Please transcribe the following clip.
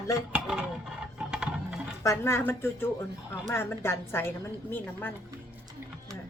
เลย ปั่นมามันจุๆ ออกมามันดันใส่นะ มันมีน้ำมัน